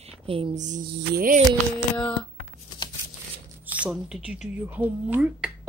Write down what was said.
Games, yeah. Son, did you do your homework?